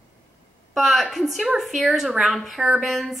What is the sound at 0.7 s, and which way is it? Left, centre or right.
A woman's voice, centre.